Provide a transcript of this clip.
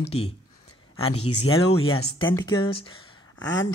And he's yellow, he has tentacles, and